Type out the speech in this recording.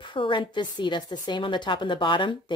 Parenthesis, that's the same on the top and the bottom.